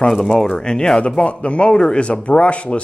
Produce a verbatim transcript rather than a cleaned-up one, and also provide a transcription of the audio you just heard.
Front of the motor. And yeah, the, the motor is a brushless.